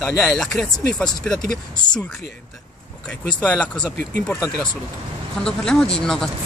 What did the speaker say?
Italia è la creazione di false aspettative sul cliente. Ok, questa è la cosa più importante in assoluto. Quando parliamo di innovazione,